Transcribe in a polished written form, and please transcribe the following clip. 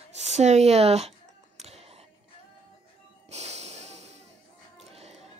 So yeah.